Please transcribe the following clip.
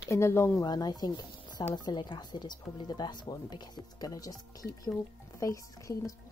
In the long run, I think salicylic acid is probably the best one because it's going to just keep your face as clean as possible.